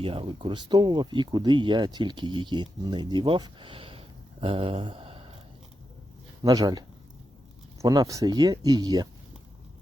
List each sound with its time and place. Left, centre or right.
0.0 s speech: right
6.4 s speech: centre